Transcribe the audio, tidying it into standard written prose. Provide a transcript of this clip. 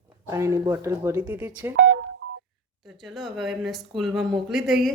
પાણીની બોટલ ભરી દીધી છે. તો ચલો, હવે એમને સ્કૂલમાં મોકલી દઈએ.